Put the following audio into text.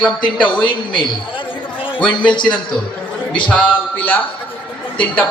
দেখলাম তিনটা wind mill. Wind mill চিনেন তো? বিশাল পিলা, তিনটা।